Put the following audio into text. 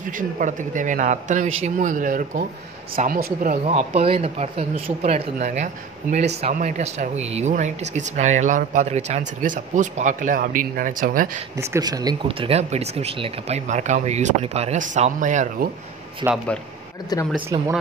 Fiction படத்துக்கு தேவையான அத்தனை விஷயமும் இதில் இருக்கும். செம்ம சூப்பராக இருக்கும். அப்போவே இந்த படத்தை வந்து சூப்பராக எடுத்திருந்தாங்க. உண்மையிலே செம்ம இன்ட்ரெஸ்ட்டாக இருக்கும். இதுவும் 90s kids எல்லோரும் பார்த்துருக்க சான்ஸ் இருக்குது. சப்போஸ் பார்க்கல அப்படின்னு நினச்சவங்க டிஸ்கிரிப்ஷன் லிங்க் கொடுத்துருக்கேன். போய் டிஸ்கிரிப்ஷன் லிங்கை போய் மறக்காமல் யூஸ் பண்ணி பாருங்கள். செம்மையாக இருக்கும் ஃப்ளப்பர். அடுத்து நம்ம லிஸ்ட்டில் மூணாவது.